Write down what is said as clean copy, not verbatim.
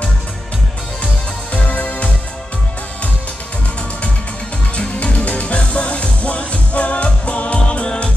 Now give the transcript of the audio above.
Do you remember once upon a